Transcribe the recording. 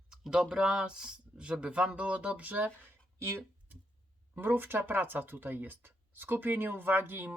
Dobra, żeby Wam było dobrze i mrówcza praca tutaj jest. Skupienie uwagi i